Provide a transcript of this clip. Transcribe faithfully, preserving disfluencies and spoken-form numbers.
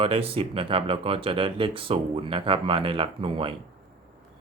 ก็ได้ สิบ นะครับ แล้วก็จะได้เลขศูนย์นะครับมาในหลักหน่วย